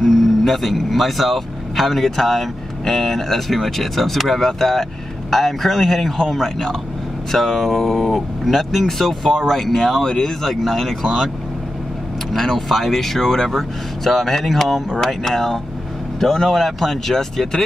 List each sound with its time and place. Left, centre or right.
0.0 s speech: centre
12.3 s speech: centre